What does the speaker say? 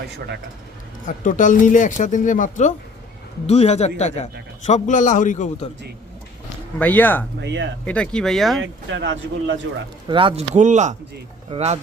900 টাকা। আর টোটাল নিলে একসাথে নিলে মাত্র 2000 টাকা। টাকা। সবগুলা লাহোরি কবুতর। জি। ভাইয়া, ভাইয়া, এটা কি ভাইয়া? একটা রাজগোল্লা জোড়া। রাজগোল্লা। জি। রাজ।